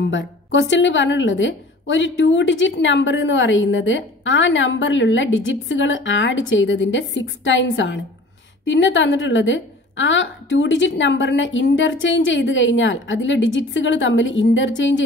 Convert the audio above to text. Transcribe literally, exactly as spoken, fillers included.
ക്വസ്റ്റ്യനിൽ പറഞ്ഞിട്ടുള്ളത് ഒരു two digit number എന്ന് പറയുന്നത് ആ നമ്പറിലുള്ള ഡിജിറ്റ്സുകൾ ആഡ് ചെയ്തതിന്റെ സിക്സ് ടൈംസ് ആണ്. പിന്നെ തന്നിട്ടുള്ളത് ആ ടു ഡിജിറ്റ് നമ്പറിനെ ഇന്റർചേഞ്ച് ചെയ്ത് കഴിഞ്ഞാൽ അതിലെ ഡിജിറ്റ്സുകൾ തമ്മിൽ ഇന്റർചേഞ്ച്.